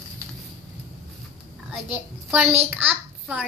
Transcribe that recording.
For makeup, for